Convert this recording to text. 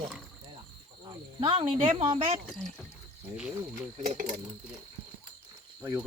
น้องนี่เด้หมอเบ็ด ไปเบิ่ง เบิ่งเขาจะก่อน มาอยู่